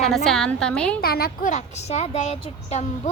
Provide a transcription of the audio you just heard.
తన శాంతమే తనకు రక్ష దయచుట్టంబు.